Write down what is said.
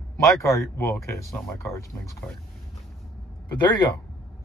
My car, well, okay, it's not my car, it's Ming's car. But there you go.